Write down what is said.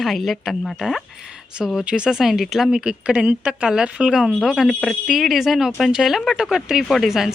Highlight అనమాట. So చూసేసేయండి. ఇట్లా మీకు ఇక్కడ ఎంత కలర్ఫుల్గా ఉందో, కానీ ప్రతి డిజైన్ ఓపెన్ చేయలేం. బట్ ఒక 3-4 డిజైన్స్.